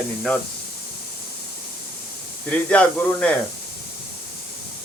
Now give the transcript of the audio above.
Nurse. ત્રીજા ગુરુને.